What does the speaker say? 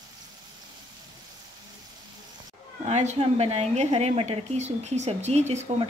आज हम बनाएंगे हरे मटर की सूखी सब्जी, जिसको मटर।